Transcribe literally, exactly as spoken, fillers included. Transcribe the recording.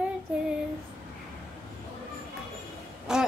It is.